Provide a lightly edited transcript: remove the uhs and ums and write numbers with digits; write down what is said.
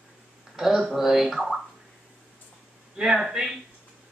Oh boy. Yeah, see?